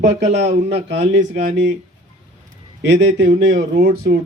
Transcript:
పక్కల ఉన్న కాలనీస్ కానీ ఏదైతే ఉన్నాయో రోడ్స్,